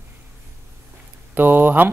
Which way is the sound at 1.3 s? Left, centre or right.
Right.